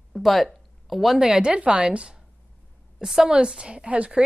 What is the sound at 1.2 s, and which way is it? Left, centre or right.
A woman's voice, right.